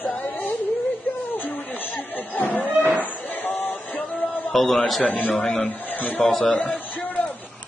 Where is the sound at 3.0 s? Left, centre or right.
Left.